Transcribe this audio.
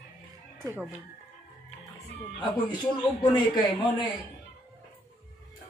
Ikaw ba? Ako isulob ko ni kay mo ni.